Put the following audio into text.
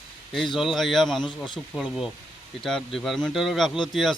এই জল খাইয়া মানুষ অসুখ পড়ব, এটা ডিপার্টমেন্টেরও গাফলতি আছে।